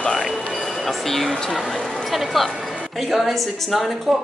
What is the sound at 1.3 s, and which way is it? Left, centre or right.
Speech, centre.